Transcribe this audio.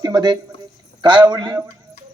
मध्ये काय आवडली?